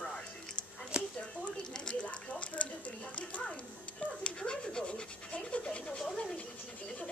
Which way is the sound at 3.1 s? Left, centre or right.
Left.